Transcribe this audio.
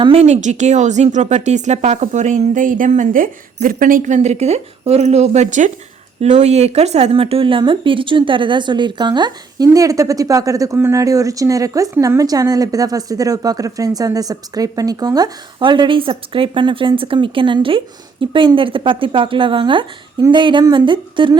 நம்ம இன்னைக்கு GK housing ப்ராப்பர்ட்டிஸில் பார்க்க போகிற இந்த இடம் வந்து விற்பனைக்கு வந்திருக்குது. ஒரு low budget, low acres, அது மட்டும் இல்லாமல் பிரிச்சும் தரதா சொல்லியிருக்காங்க. இந்த இடத்த பற்றி பார்க்குறதுக்கு முன்னாடி ஒரு சின்ன ரெக்வஸ்ட். நம்ம சேனலை இப்போ தான் ஃபஸ்ட்டு தடவை பார்க்குற ஃப்ரெண்ட்ஸ் அந்த சப்ஸ்கிரைப் பண்ணிக்கோங்க. ஆல்ரெடி சப்ஸ்கிரைப் பண்ண ஃப்ரெண்ட்ஸுக்கு மிக்க நன்றி. இப்போ இந்த இடத்த பற்றி பார்க்கலாம் வாங்க. இந்த இடம் வந்து